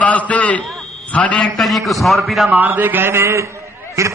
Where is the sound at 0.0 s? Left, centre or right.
Centre.